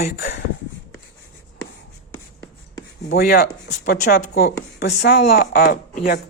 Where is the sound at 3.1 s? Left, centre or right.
Left.